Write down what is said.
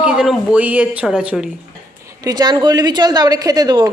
কি যেন বইয়ের ছড়াছড়ি। তুই চান করে নিবি, চল তারপরে খেতে দেবো।